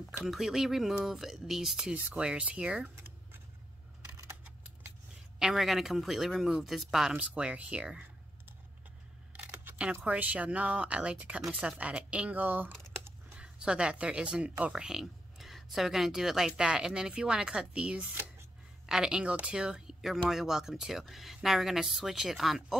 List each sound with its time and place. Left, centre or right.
0.2 s speech: centre
5.4 s speech: centre
7.2 s speech: right
9.3 s camera: right
10.0 s speech: right
13.4 s speech: centre
14.7 s speech: centre